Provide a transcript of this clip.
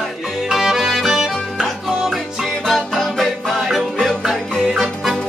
Na comitiva também vai o meu cargueiro.